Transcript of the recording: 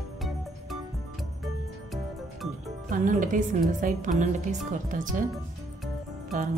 12 piece இந்த side 12 piece கோர்த்தாச்சு பாருங்கள்.